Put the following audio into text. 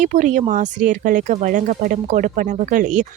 பணிபுரியும் ஆசிரியர்களுக்கு வழங்கப்படும் கொடுப்பனவுகளை